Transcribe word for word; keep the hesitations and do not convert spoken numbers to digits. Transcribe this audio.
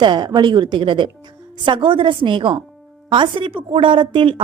வலியுறுத்துகிறது. சகோதர சிநேகம். ஆசரிப்பு கூடாரத்தில்.